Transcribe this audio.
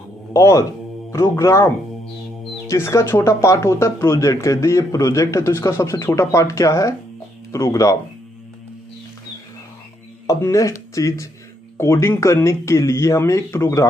और प्रोग्राम किसका छोटा पार्ट होता है? प्रोजेक्ट का। यदि ये प्रोजेक्ट है तो इसका सबसे छोटा पार्ट क्या है? प्रोग्राम। अब नेक्स्ट चीज, कोडिंग करने के लिए हमें एक प्रोग्राम।